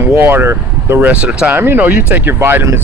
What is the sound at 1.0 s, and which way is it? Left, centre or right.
Speech, centre.